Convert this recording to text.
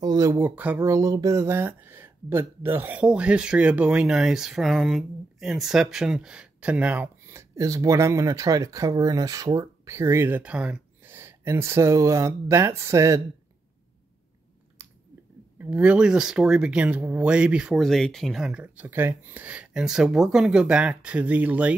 Although we'll cover a little bit of that. But the whole history of Bowie knives from inception to now is what I'm going to try to cover in a short period of time. And so that said, really the story begins way before the 1800s, okay? And so we're going to go back to the late